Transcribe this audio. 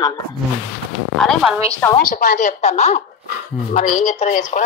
అని మనం ఇష్టము చెప్పనైతే చెప్తానా, మరి ఏం చెప్తారో చేసుకోవడం.